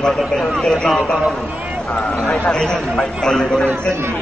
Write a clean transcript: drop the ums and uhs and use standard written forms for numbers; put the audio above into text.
ความจำเป็นที่เจ้าหน้าที่จะต้อง ให้ท่านไปอยู่บริเวณเส้น